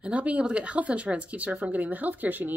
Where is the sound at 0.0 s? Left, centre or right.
Right.